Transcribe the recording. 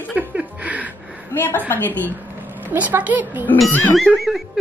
Mie apa spaghetti? Mie spaghetti. Mie.